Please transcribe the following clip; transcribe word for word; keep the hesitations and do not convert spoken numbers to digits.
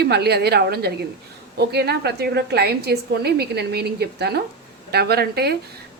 మళ్ళీ అదే రావడం జరిగింది. ఓకేనా? ప్రతి ఒక్కరు క్లైమ్ చేసుకోండి. మీకు నేను మీనింగ్ చెప్తాను. టవర్ అంటే.